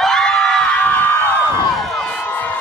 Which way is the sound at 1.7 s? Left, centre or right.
Centre.